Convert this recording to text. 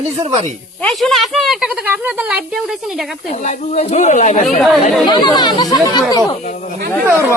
নিজের বাড়ি। এই শুনো, আপনার একটা কথা, আপনারা তো লাইভ দিয়ে উঠেছেন, এটা কাটতে হইব। না, না, না, আমরা সব কাটতে হইব। কি করবো?